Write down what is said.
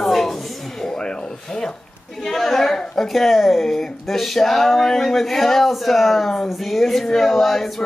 Oil. Hail. Together. Okay, the showering with hailstones. The Israelites were